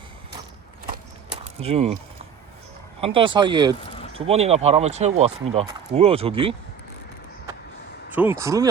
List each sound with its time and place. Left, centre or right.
1.6 s speech: centre
3.0 s speech: centre
3.8 s a sound: centre
4.1 s speech: centre
8.1 s speech: centre